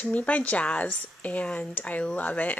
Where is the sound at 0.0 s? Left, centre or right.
Left.